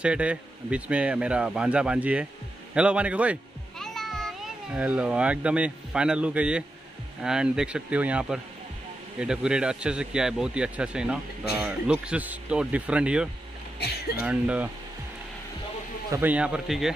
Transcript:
Set है, बीच में मेरा भांजा भांजी है। हेलो भनेको कोई? हेलो, एकदमै फाइनल लुक है ये। एंड देख सकते हो यहाँ पर ये डेकोरेट अच्छे से किया है, बहुत ही अच्छा से, ना। The looks is तो different here. And सबै यहाँ पर ठीक है।